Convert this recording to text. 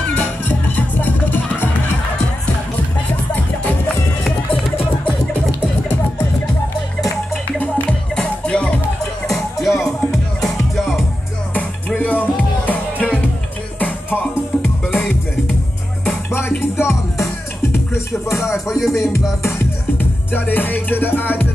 Yo, yo, yo, real hip hop, believe me. Mikey Don, Christopher Life, what you mean, blood? Daddy A to the I to